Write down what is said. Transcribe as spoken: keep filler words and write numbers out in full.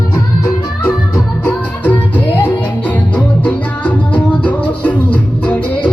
એ તને ધોતિયામાં દોષું પડે.